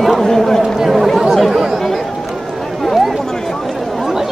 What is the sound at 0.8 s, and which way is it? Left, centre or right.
Chatter, centre.